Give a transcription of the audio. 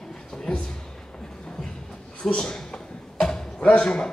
To jesam. Slušaj, vraži umak.